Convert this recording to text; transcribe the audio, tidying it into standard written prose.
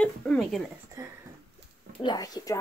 Oh my goodness. I keep dropping.